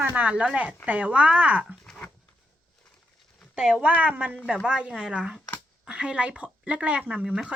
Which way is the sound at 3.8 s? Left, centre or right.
Right.